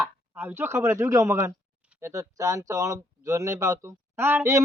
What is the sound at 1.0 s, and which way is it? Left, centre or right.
A man's voice, right.